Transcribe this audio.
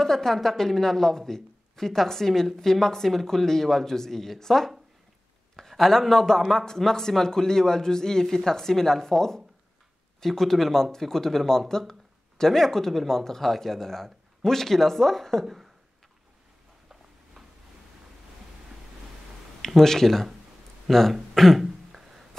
تنتقل من اللفظ في مقسم الكلي والجزئي، صح؟ ألم نضع مقسم الكلي والجزئي في تقسيم الألفاظ في كتب المنطق؟ جميع كتب المنطق هكذا يعني. مشكلة، صح؟ مشكلة. نعم.